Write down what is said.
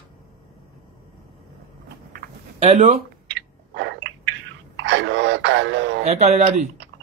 Hello. Hello, ẹ káalẹ́ o. Ẹ káalẹ́, daddy.